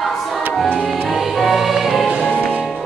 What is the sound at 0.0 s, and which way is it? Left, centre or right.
Music, centre.